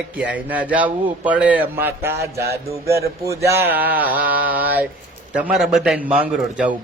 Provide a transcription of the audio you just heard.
ક્યાંય ના જાવું પડે, માતા જાદુગર પૂજાય. તમારે બધાને માંગરોળ જવું.